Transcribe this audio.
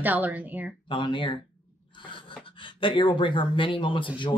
Dollar in the ear. Dollar in the ear. That ear will bring her many moments of joy.